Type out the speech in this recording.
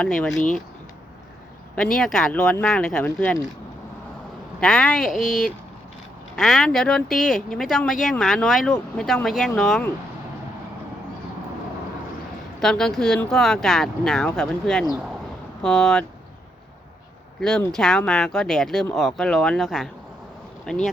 เลยวันนี้ วันนี้อากาศร้อนมากเลยค่ะเพื่อนๆได้ไอ อานเดี๋ยวโดนตียังไม่ต้องมาแย่งหมาน้อยลูก ไม่ต้องมาแย่งน้อง ตอนกลางคืนก็อากาศหนาวค่ะเพื่อนๆ พอ เริ่มเช้ามาก็แดดเริ่มออกก็ร้อนแล้วค่ะ วันนี้